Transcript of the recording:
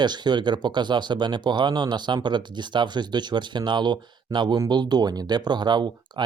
Теж Хольгер показав себе непогано, насамперед діставшись до чвертьфіналу на Вімблдоні, де програв.